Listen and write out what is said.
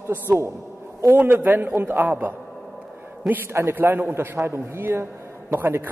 Gottes Sohn, ohne Wenn und Aber. Nicht eine kleine Unterscheidung hier, noch eine